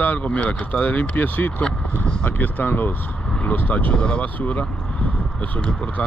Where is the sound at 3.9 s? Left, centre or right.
Left.